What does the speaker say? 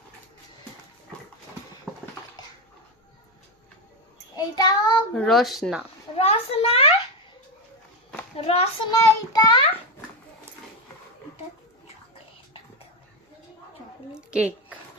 এটাও রসনা। রসনা, রসনা। এটা chocolate, chocolate cake.